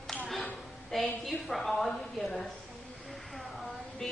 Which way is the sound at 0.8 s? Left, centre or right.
Centre.